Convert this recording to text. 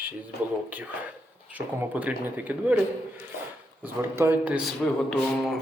6 блоків. Що кому потрібні такі двері, звертайтесь, виготовимо.